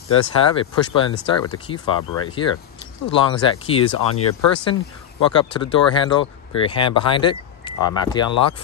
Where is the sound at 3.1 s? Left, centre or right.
Centre.